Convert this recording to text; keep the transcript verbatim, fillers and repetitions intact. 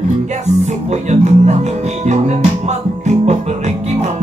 ගැස්සු ඔය දුන්න ඉංගියට මත්තු බබරෙකි.